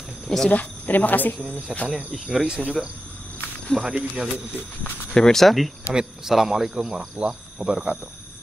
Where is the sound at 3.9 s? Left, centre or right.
Centre.